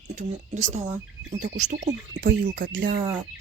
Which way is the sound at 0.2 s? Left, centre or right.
Right.